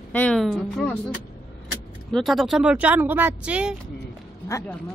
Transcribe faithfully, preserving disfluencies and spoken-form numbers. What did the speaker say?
에휴. 풀어놨어. 너 자동차 몰 줄 아는 거 맞지? 응. 아.